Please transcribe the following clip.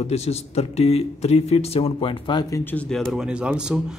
This is 33 feet 7.5 inches. The other one is also